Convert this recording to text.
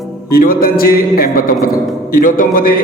25 89, 29.